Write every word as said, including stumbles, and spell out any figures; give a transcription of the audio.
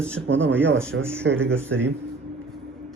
Çıkmadı ama yavaş yavaş şöyle göstereyim.